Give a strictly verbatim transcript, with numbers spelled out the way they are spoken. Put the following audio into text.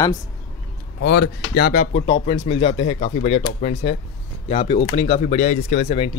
और यहाँ पे आपको टॉप वेंट्स मिल जाते हैं, काफ़ी बढ़िया टॉप वेंट्स है। यहाँ पे ओपनिंग काफ़ी बढ़िया है जिसकी वजह से वेंटिलेशन।